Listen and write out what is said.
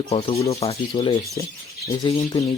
কতগুলো পাখি চলে এসছে, এসে কিন্তু।